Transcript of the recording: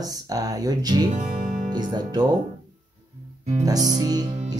Your G is the Do, the C.